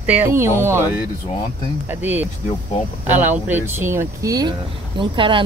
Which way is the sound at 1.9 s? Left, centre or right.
Centre.